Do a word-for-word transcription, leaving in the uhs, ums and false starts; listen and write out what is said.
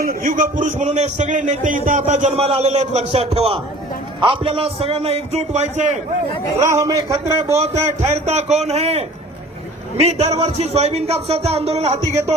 युग पुरुष म्हणून हे सगळे नेते इथं आता जन्माला आलेले आहेत, लक्षात ठेवा. आपल्याला सगळ्यांना एकजूट व्हायचंय. राह में खतरे बहुत है, ठहरता कौन है. मी दरवर्षी सोयाबीन कापसाचं आंदोलन हाती घेतो.